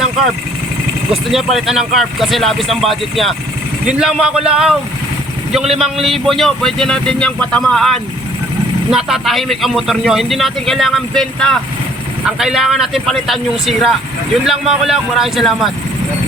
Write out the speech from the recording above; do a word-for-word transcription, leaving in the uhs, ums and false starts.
Ng carb. Gusto niya palitan ng carb kasi labis ang budget niya. Yun lang mga kulaog. Yung limang libo nyo, pwede natin niyang patamaan. Natatahimik ang motor nyo. Hindi natin kailangan benta. Ang kailangan natin palitan yung sira. Yun lang mga kulaog. Maraming salamat.